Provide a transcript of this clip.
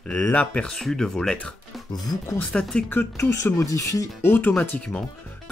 L'aperçu de vos lettres. Vous constatez que tout se modifie automatiquement.